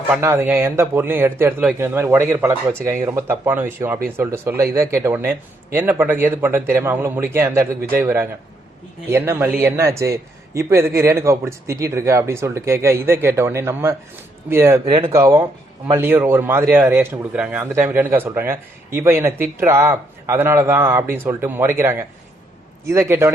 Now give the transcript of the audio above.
பண்ணாதுங்க, எந்த பொருளையும் எடுத்து இடத்துல வைக்கணும், இந்த மாதிரி உடைக்கிற பழக்கம் வச்சுக்காங்க, ரொம்ப தப்பான விஷயம் அப்படின்னு சொல்லிட்டு சொல்ல, இதை கேட்ட உடனே என்ன பண்ணுறது எது பண்ணுறது தெரியாமல் அவங்களும் முழிக்க அந்த இடத்துக்கு விஜய் வராங்க. என்ன மல்லி என்னாச்சு, இப்போ எதுக்கு ரேணுகாவை பிடிச்சி திட்டிட்டு இருக்க அப்படின்னு சொல்லிட்டு கேட்க, இதை கேட்ட உடனே நம்ம ரேணுகாவும் மல்லியும் ஒரு மாதிரியாக ரியாக்ஷன் கொடுக்குறாங்க. அந்த டைம் ரேணுகா சொல்கிறாங்க, இப்போ என்னை திட்டுறா அதனால தான் அப்படின்னு சொல்லிட்டு முறைக்கிறாங்க. இதை கேட்டவுடனே.